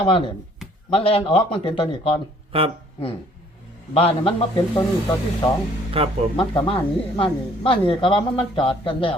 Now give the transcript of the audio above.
ว่าเนี่ยมันแลนออกมันเป็นตัวนี้ก่อน ครับ บ้านเนี่ยมันมาเป็นตัวนี้ตัวที่สอง ครับผม มันก็มานี้มานี่มานี่ก็ว่ามันจอดกันแล้ว